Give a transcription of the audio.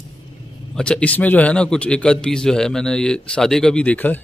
अच्छा, इसमें जो है ना कुछ एक आध पीस जो है मैंने ये सादे का भी देखा है।